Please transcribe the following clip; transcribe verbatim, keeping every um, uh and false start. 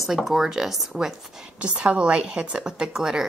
Like gorgeous with just how the light hits it with the glitter.